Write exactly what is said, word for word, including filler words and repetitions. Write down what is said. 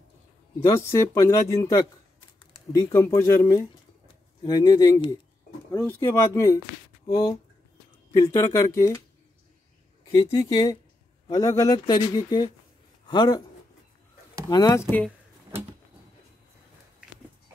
दस से पंद्रह दिन तक डिकम्पोजर में रहने देंगे और उसके बाद में वो फिल्टर करके खेती के अलग अलग तरीके के हर अनाज के।